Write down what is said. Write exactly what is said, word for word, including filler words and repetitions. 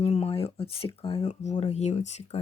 Знімаю, відсікаю ворогів, відсікаю.